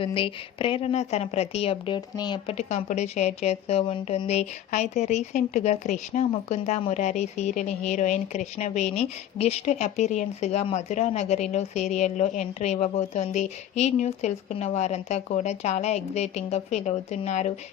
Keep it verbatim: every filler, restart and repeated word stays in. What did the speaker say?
ఉంది. ప్రేరణ తన ప్రతి అప్డేట్స్ని ఎప్పటికప్పుడు షేర్ చేస్తూ ఉంటుంది. అయితే రీసెంట్గా Krishna Mukunda Murari serial heroine Krishnaveni guest అపీరియన్స్గా Madhura నగరిలో సీరియల్లో ఎంట్రీ ఇవ్వబోతోంది. ఈ న్యూస్ తెలుసుకున్న వారంతా కూడా చాలా ఎగ్జైటింగ్గా ఫీల్ అవుతున్నారు.